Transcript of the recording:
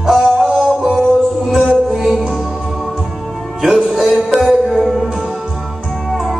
I was nothing, just a beggar.